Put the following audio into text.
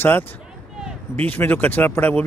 साथ बीच में जो कचरा पड़ा है वो भी।